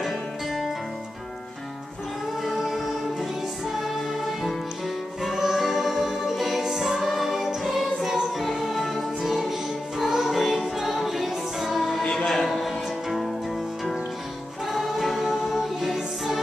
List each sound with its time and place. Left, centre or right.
0.0 s music: centre
2.4 s music: centre
12.0 s music: centre
12.3 s music: centre
14.7 s music: centre